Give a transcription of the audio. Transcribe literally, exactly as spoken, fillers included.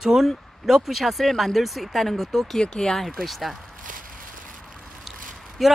좋은 러프샷을 만들 수 있다는 것도 기억해야 할 것이다.